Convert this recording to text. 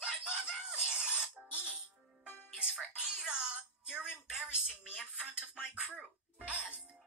My mother! E is for Ada! You're embarrassing me in front of my crew. F.